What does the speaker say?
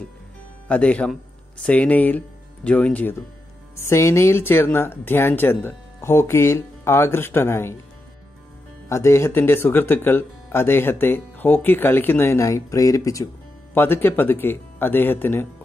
അദ്ദേഹം സേനയിൽ ജോയിൻ ചെയ്തു. സേനയിൽ ചേർന്ന ധ്യാൻചന്ദ് ഹോക്കിയിൽ ആകൃഷ്ടനായി. അദ്ദേഹത്തിന്റെ സുഹൃത്തുക്കൾ അദ്ദേഹത്തെ ഹോക്കി കളിക്കുന്നതിനായി പ്രേരിപ്പിച്ചു. പതുക്കെ പതുക്കെ അദ്ദേഹത്തിന്